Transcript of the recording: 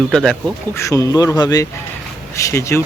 ভিউটা দেখো, খুব সুন্দরভাবে সেজে।